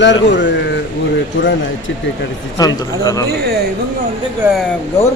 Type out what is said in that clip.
எல்லாருக்கும் ஒரு ஒரு குரான் அச்சிட்டு கிடச்சிச்சு. அது வந்து இவங்க வந்து கவர்மெண்ட்.